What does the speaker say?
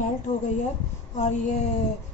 Melt हो गई है और ये।